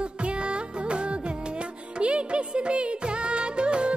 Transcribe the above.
क्या हो गया, ये किसने जादू।